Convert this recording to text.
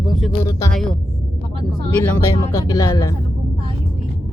Siguro tayo. Baka doon sa Hindi lang tayo magkakilala. Salubong tayo eh.